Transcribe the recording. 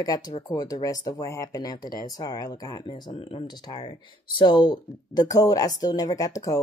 I got to record the rest of what happened after that. Sorry, I look a hot mess. I'm just tired. So the code, I still never got the code.